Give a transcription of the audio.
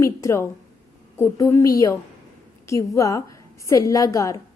मित्र, कुटुंबीय किंवा सल्लागार.